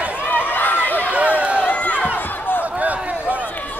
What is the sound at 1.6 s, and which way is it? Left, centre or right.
Run, left.